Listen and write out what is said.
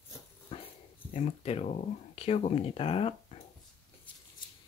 내 멋대로 키워봅니다.